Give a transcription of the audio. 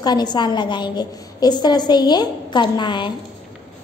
का निशान लगाएंगे। इस तरह से ये करना है।